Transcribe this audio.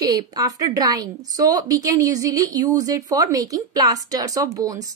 Shape after drying. So we can easily use it for making plasters of bones.